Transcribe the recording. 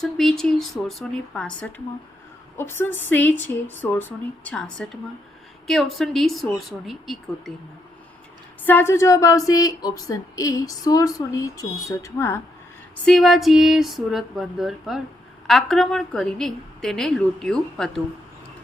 બી છે 1665માં, option C છે 1666માં કે ઓપ્શન ડી 1671માં. સાચો જવાબ આવશે ઓપ્શન એ, 1664માં શિવાજીએ સુરત બંદર પર આક્રમણ કરીને તેને લૂંટ્યું હતું.